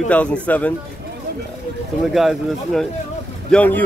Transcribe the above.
2007. Some of the guys are just, you know, young youth.